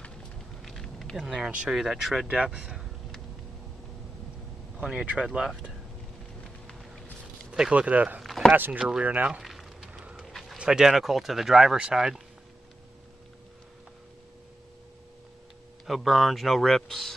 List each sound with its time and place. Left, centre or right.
0.6 s a sound: centre
1.2 s speech: centre
2.2 s speech: centre
4.7 s speech: centre
7.5 s speech: centre
9.3 s a sound: centre
10.6 s speech: centre
15.9 s speech: centre